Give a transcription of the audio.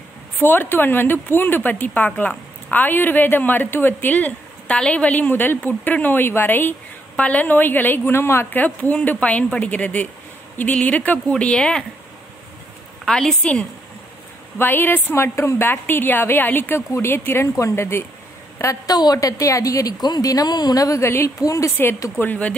Fourth one வந்து பூண்டு பற்றி பார்க்கலாம். ஆயுர்வேத மருத்துவத்தில் தலைவலி முதல் புற்றுநோய் வரை பல நோய்களை குணமாக்க பூண்டு பயன்படுகிறது. இதில் இருக்கக்கூடிய அலிசின் வைரஸ் மற்றும் பாக்டீரியாவை அழிக்கக்கூடிய திறன் கொண்டது. இரத்த ஓட்டத்தை அதிகரிக்கும். தினமும் உணவுகளில் பூண்டு சேர்த்து கொள்வது.